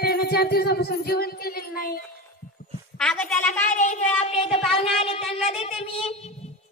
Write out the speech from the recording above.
4 दिवसापासून जेवण केलेलं नाही. अगं, त्याला काय द्यायचं? आपल्या इथं पाहुणे आले, त्यांना देते मी.